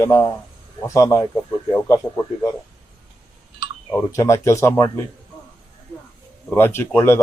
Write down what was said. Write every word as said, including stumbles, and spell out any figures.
ಜನ ಹೊಸ ನಾಯಕತ್ವಕ್ಕೆ ಅವಕಾಶ ಕೊಟ್ಟಿದ್ದಾರೆ. ಅವರು ಚೆನ್ನಾಗಿ ಕೆಲಸ ಮಾಡಲಿ, ರಾಜ್ಯಕ್ಕೆ ಒಳ್ಳೇದ.